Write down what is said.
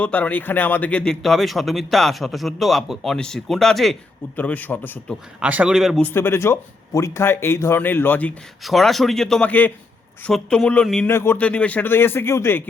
তার মানে এখানে আমাদেরকে দেখতে হবে শতমিথ্যা, শতসত্য, অনিশ্চিত, কোনটা আছে? উত্তর হবে শতসত্য। আশা করি এবার বুঝতে পেরেছো। পরীক্ষায় এই ধরনের লজিক সরাসরি যে তোমাকে সত্যমূল্য নির্ণয় করতে দিবে সেটা তো এসে কিউতে।